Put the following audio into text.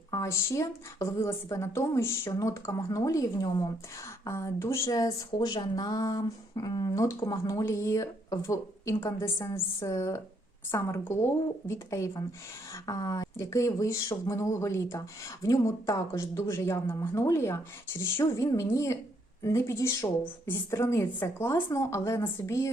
А ще ловила себе на тому, що нотка магнолії в ньому дуже схожа на нотку магнолії в Incandessence Summer Glow від Avon, який вийшов минулого літа. В ньому також дуже явна магнолія, через що він мені не підійшов. Зі сторони це класно, але на собі.